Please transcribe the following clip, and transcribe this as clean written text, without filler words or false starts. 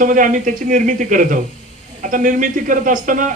मध्ये आम्ही त्याची निर्मिती करत आहोत. आता निर्मिती करत असताना.